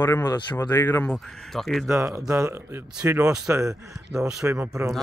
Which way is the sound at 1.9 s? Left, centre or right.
Centre.